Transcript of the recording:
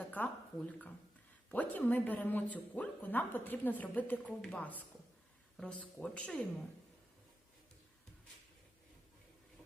Така кулька. Потім ми беремо цю кульку, нам потрібно зробити ковбаску. Розкочуємо.